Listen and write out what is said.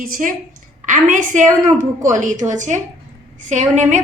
છે. આ મેં સેવનો ભૂકો લીધો છે. સેવને મેં